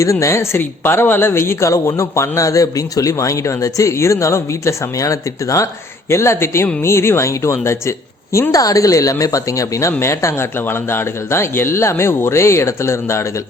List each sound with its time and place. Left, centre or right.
0.0 s a woman's voice: left
6.1 s a woman's voice: left